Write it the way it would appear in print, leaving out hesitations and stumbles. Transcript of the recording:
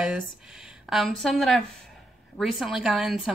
Some that I've recently gotten, some